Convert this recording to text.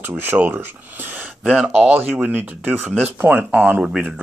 To his shoulders. Then all he would need to do from this point on would be to